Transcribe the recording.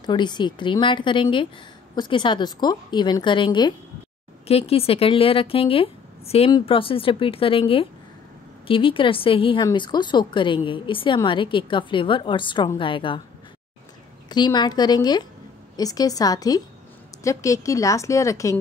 थोड़ी सी cream add करेंगे, उसके साथ उसको इवन करेंगे। केक की सेकेंड लेयर रखेंगे, same process repeat करेंगे। कीवी क्रश से ही हम इसको सोक करेंगे, इससे हमारे केक का फ्लेवर और स्ट्रॉन्ग आएगा। क्रीम ऐड करेंगे। इसके साथ ही जब केक की लास्ट लेयर रखेंगे।